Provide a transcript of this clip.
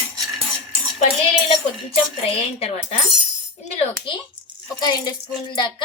పల్లీలు ఇలా కొంచెం ఫ్రై అయిన తర్వాత ఇందులోకి ఒక 2 స్పూన్ల దాకా.